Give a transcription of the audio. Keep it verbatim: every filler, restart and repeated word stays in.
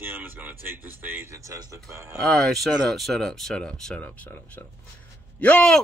Is going to take the stage and testify. All right, shut up, shut up, shut up, shut up, shut up, shut up. Yo!